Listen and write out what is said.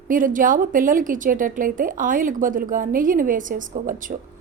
మీరు జావ పిల్లలకి ఇచ్చేటట్లయితే ఆయిల్కి బదులుగా నెయ్యిని వేసేసుకోవచ్చు.